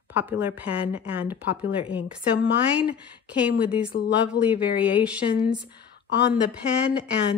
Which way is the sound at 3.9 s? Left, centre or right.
Left.